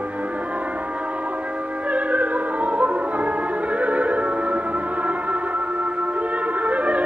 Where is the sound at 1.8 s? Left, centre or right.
Right.